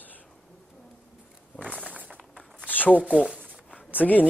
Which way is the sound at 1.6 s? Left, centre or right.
Left.